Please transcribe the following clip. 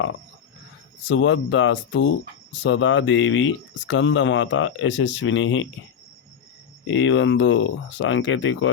ಸುಭದ್ರಾಸ್ತು ಸದಾ ದೇವಿ ಸ್ಕಂದಮಾತಾ ಯಶಸ್ವಿನಿ. ಈ ಒಂದು ಸಾಂಕೇತಿಕ.